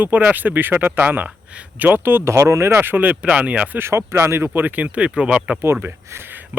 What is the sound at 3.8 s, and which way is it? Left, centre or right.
Speech, right.